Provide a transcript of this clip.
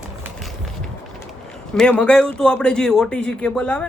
મેં મગાવ્યું હતું આપણે જે ઓટીજી કેબલ આવે.